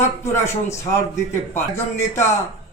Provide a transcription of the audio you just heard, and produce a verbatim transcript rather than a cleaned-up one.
বাহাত্তর আসন ছাড় দিতে পারে। একজন নেতা।